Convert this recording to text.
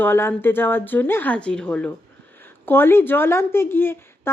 জল আনতে যাওয়ার জন্যে হাজির হলো। কলে জল আনতে গিয়ে।